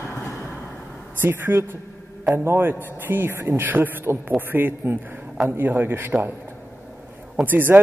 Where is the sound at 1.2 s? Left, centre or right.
Right.